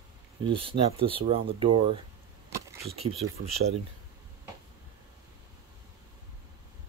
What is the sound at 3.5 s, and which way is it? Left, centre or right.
Speech, right.